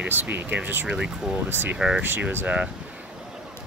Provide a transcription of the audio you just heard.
To speak. And it was just really cool to see her. She was a